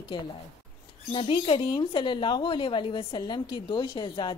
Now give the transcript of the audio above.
कहलाए। नबी करीम सल्लल्लाहु अलैहि वसल्लम की दो शहज़ादी।